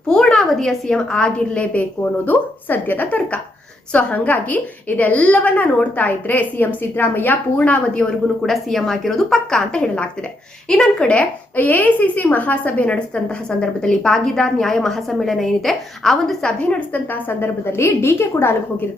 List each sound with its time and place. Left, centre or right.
0.1 s a woman's voice: centre
8.4 s speech: centre
16.9 s a woman's voice: left